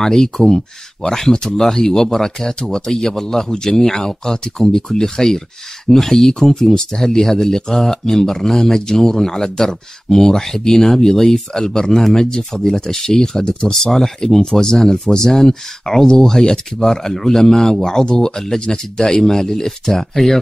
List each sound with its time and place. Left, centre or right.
0.0 s speech: centre